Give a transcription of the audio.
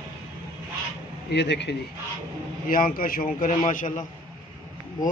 ये देखें जी, ये आंख का शौक करें माशाल्लाह।